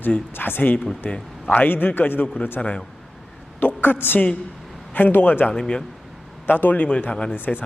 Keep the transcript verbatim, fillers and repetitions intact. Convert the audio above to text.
자세히 볼 때 아이들까지도 그렇잖아요. 똑같이 행동하지 않으면 따돌림을 당하는 세상.